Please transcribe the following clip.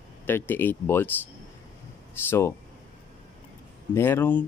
38 volts. So, merong